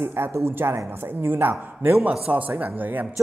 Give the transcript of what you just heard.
A4 Ultra này nó sẽ như nào nếu mà so sánh với người anh em trước.